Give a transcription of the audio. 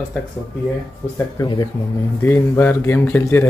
तक सोती है, पूछ सकते हो। ये देखो मम्मी दिन भर गेम खेलती रहती।